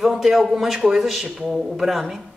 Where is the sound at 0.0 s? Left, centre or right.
Centre.